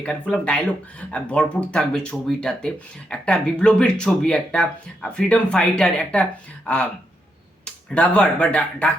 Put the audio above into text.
Khan, full of dialogue ভরপুর থাকবে ছবিটাতে। একটা বিপ্লবীর ছবি, একটা ফ্রিডম ফাইটার, একটা ডাবার বা।